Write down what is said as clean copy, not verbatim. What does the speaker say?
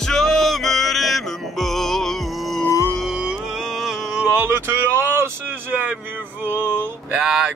Zomer in mijn bol. Alle terrassen zijn weer vol. Ja, ik